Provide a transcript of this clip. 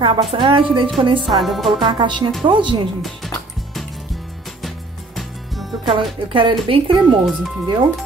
Bastante leite condensado. Eu vou colocar uma caixinha todinha, gente. Eu quero ele bem cremoso, entendeu?